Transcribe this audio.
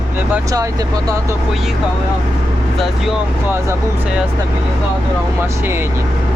Вибачайте, бо тато поїхав, я за зйомку, а забувся я стабілізатора в машині.